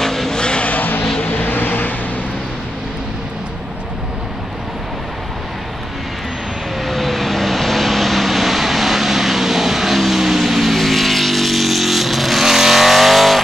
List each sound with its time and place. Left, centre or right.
0.0 s vehicle: centre
0.4 s vehicle: centre
0.7 s vehicle: left
1.0 s vehicle: centre
1.3 s vehicle: left
6.8 s vehicle: centre